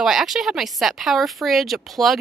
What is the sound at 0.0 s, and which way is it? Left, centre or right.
Speech, centre.